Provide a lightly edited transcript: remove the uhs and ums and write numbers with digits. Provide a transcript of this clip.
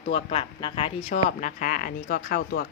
ตัวกลับนะคะที่ชอบนะคะ อันนี้ก็เข้าตัว